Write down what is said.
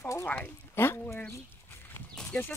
Forvejen. Ja. Og ja, så.